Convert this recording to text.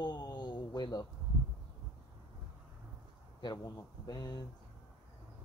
Way low. Gotta warm up the bands.